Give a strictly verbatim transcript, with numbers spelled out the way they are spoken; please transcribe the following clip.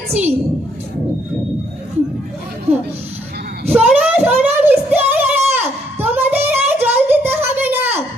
ছি। শোনো শোনো ভিস্তিওয়ালারা, তোমাদের আর জল দিতে হবে না।